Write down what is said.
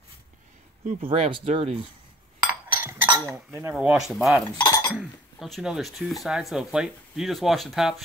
Hoop wraps dirty. They never wash the bottoms. Don't you know there's two sides of a plate? Do you just wash the top?